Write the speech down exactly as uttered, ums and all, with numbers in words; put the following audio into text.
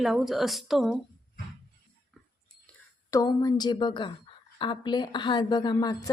Blouse असतो तो म्हणजे बघा, आपले हात बघा मागचा.